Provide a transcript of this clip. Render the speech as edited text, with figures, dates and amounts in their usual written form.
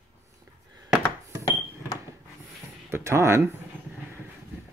Baton.